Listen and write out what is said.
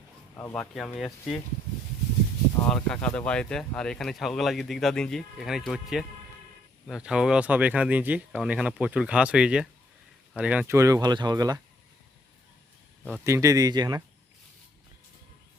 আর বাকি আমি এসছি আমার কাকাদের বাড়িতে। আর এখানে ছাগলগুলো আজকে দিকদা দিয়েছি, এখানে চড়ছে ছাগলগুলো সব এখানে দিয়েছি, কারণ এখানে প্রচুর ঘাস হয়েছে আর এখানে চড়বে ভালো ছাগলগুলা। তো তিনটে দিয়েছি এখানে।